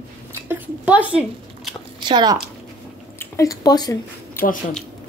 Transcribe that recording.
It's bussin'. Shut up. It's bussin'. Bussin'.